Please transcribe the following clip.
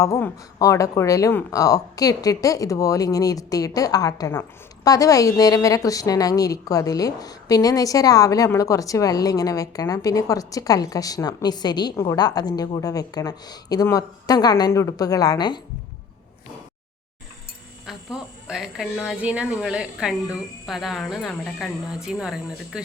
ഓടക്കുഴലും ഒക്കെ ഇട്ടിട്ട് ഇതുപോലെ ഇങ്ങനെ ഇരുത്തിയിട്ട് ആട്ടണം. അപ്പം അത് വൈകുന്നേരം വരെ കൃഷ്ണൻ അങ്ങ് ഇരിക്കും അതിൽ. പിന്നെയെന്ന് വെച്ചാൽ രാവിലെ നമ്മൾ കുറച്ച് വെള്ളം ഇങ്ങനെ വെക്കണം. പിന്നെ കുറച്ച് കൽക്കഷ്ണം മിസരി കൂടെ അതിന്റെ കൂടെ വെക്കണം. ഇത് മൊത്തം കണ്ണന്റെ ഉടുപ്പുകളാണ്. അപ്പോൾ കണ്ണാജീനെ നിങ്ങൾ കണ്ടു. അപ്പോൾ അതാണ് നമ്മുടെ കണ്ണാജി എന്ന് പറയുന്നത്.